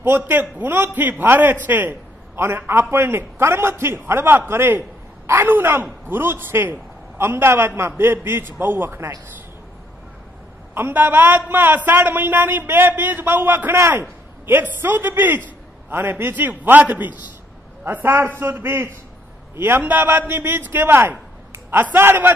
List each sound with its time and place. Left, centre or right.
0.0 s a man's voice: right
10.7 s a man's voice: right